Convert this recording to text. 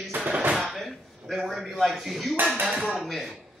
Things are going to happen. Then we're going to be like, do you remember when?